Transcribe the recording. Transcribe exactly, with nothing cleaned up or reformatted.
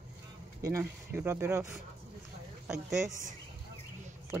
You know, you rub it off like this. Put